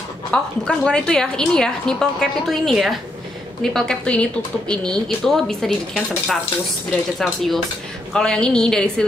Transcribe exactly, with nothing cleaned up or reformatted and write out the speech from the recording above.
Oh, bukan bukan itu ya. Ini ya, nipple cap itu ini ya. Nipple cap tuh ini, tutup ini, itu bisa dididihkan sampai seratus derajat Celcius. Kalau yang ini dari.